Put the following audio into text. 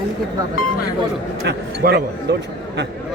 अनिकेत बाबा. बरोबर. दोन. हां.